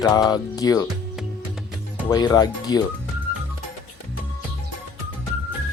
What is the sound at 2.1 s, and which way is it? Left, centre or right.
Speech, centre.